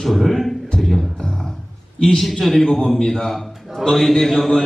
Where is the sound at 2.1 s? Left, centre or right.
Centre.